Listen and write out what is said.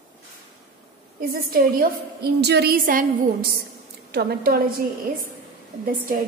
Is the study of injuries and wounds. Traumatology is the study